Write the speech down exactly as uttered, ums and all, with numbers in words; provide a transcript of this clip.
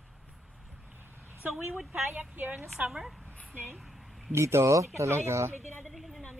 So we would kayak here in the summer, ne? Dito, talaga. Nagkakayak kami, dinadala lang namin.